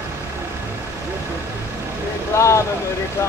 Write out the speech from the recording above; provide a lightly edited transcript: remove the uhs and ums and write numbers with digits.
Reclamă, mă, reclamă.